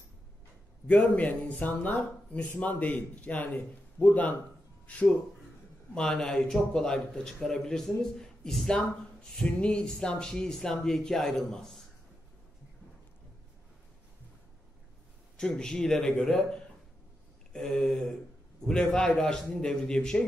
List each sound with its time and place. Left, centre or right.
0.8 s speech: left; by 11.8 s centre
15.3 s speech: centre
17.6 s a sound: centre
18.7 s speech: centre